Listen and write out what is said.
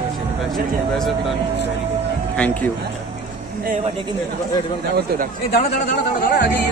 You guys have done very good. Thank you. দাঁড়া দাঁড়া দাঁড়া দাঁড়া দাঁড়া আগে।